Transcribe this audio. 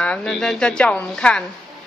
那叫我们看。